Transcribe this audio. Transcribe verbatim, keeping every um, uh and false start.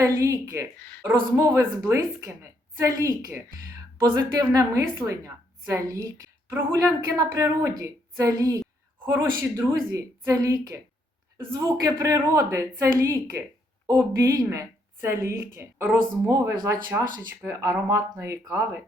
Ліки. Розмови з близькими — це ліки. Позитивне мислення — це ліки. Прогулянки на природі — це ліки. Хороші друзі — це ліки. Звуки природи — це ліки. Обійми — це ліки. Розмови за чашечкою ароматної кави.